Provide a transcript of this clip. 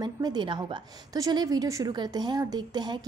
में देना होगा। तो चलिए वीडियो शुरू करते हैं और देखते हैं कि।